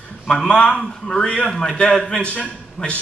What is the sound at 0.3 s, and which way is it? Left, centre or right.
A man's voice, centre.